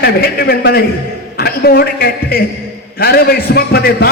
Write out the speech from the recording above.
வேண்டும் என்பதை அன்போடு கேட்டு, கருவை சுமப்பது.